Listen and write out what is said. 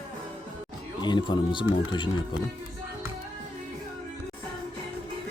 Yeni fanımızın montajını yapalım.